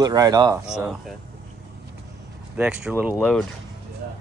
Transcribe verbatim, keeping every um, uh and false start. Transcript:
It right off, so Oh, okay. The extra little load. Yeah.